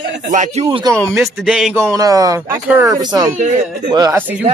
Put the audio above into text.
Like you was gonna miss the dang on curb or something. Well, I see you.